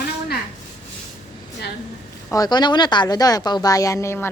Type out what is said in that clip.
Una-una. Yan. Oh, ikaw na una, talo daw. Nagpaubayan na yung.